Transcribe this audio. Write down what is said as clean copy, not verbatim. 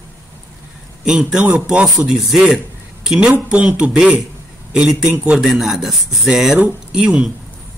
Então eu posso dizer que meu ponto B, ele tem coordenadas 0 e 1.